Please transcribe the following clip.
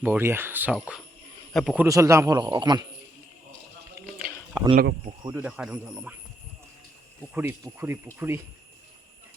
বঢ়িয়া, চাওক। এই পুখুৰীটোৰ ওচৰলৈ যাওঁ ব'লক অকণমান, আপোনালোকক পুখুৰীটো দেখুৱাই দিওঁগৈ অলপমান। পুখুৰী, পুখুৰী, পুখুৰী।